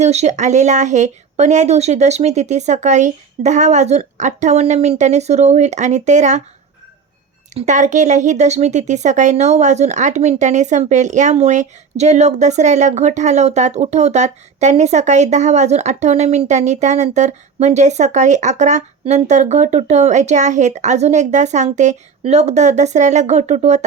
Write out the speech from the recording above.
दिवशी आलेला आहे. पण या दिवशी दशमी तिथी सकाळी 10 वाजून 58 मिनिटांनी सुरू होईल आणि 13 तारखेला ही दशमी तिथी सकाळी 9 वाजून 8 मिनिटांनी संपेल. यामुळे जे लोक दसऱ्याला घट हलवतात, उठवतात, त्यांनी सकाळी 10 वाजून 58 मिनिटांनी, त्यानंतर म्हणजे सकाळी 11 नंतर घट उठवायचे आहेत. अजून एकदा सांगते, लोक दसऱ्याला घट उठवत.